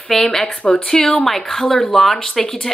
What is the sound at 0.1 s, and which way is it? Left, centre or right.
Speech, centre.